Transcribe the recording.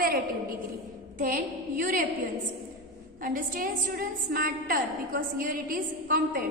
Comparative degree than Europeans. Understand, students? Smarter, because here it is compared.